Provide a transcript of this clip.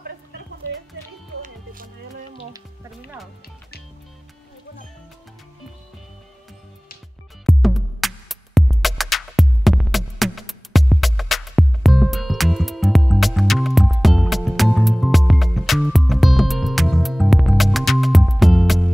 Presentar cuando ya esté listo, gente, cuando ya lo hayamos terminado.